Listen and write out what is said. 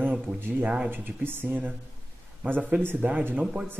Campo, de iate, de piscina. Mas a felicidade não pode ser.